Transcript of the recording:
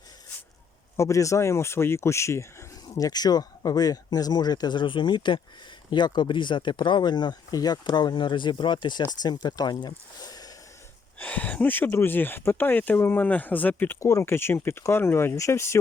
Обрізаємо свої кущі. Якщо ви не зможете зрозуміти, як обрізати правильно і як правильно розібратися з цим питанням. Ну що, друзі, питаєте ви мене за підкормки, чим підкармлювати, вже все.